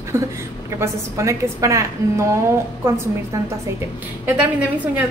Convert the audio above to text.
Porque pues se supone que es para no consumir tanto aceite. Ya terminé mis uñas.